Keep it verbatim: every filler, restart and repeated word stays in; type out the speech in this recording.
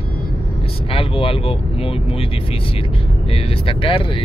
Es algo, algo muy, muy difícil. Eh, destacar.